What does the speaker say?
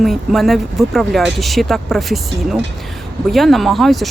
Мене виправляють ще так професійно, бо я намагаюся.